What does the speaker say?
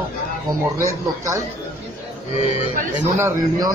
Como red local, en una reunión.